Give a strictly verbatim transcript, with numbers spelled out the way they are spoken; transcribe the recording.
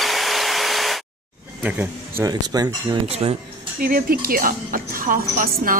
Okay, so explain. Can you explain it? We will pick you up at half past nine.